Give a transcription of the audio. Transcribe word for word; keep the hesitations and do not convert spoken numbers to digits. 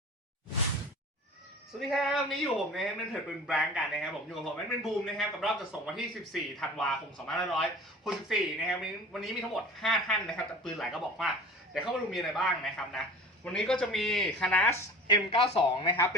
สวัสดีครับวันนี้อยู่ผมนะครับเป็นเพจปืนแบงค์กันนะครับผมอยู่กับผมแมนเป็นบูมนะครับกับรอบจะส่งวันที่ สิบสี่ ธันวาคม สองพันห้าร้อยหกสิบสี่ นะครับวันนี้วันนี้มีทั้งหมด ห้า ท่านนะครับแต่ปืนหลายก็บอกว่าเดี๋ยวเข้ามาดูมีอะไรบ้างนะครับนะวันนี้ก็จะมีคานัส เอ็ม เก้าสิบสอง นะครับ